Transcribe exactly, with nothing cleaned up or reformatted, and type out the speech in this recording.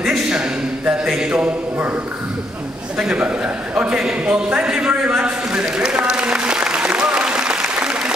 Condition that they don't work. Think about that. Okay, well, thank you very much. You've been a great audience. I love.